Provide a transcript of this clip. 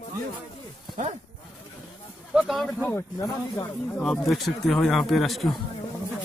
आप देख सकते हो यहाँ पे रेस्क्यू।